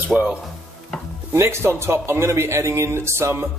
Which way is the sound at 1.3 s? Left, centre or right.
Right.